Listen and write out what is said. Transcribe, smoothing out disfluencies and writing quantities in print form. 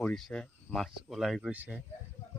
পৰিছে, মাছ ওলাই গৈছে।